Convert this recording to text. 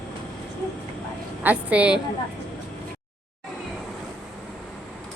আস্তে।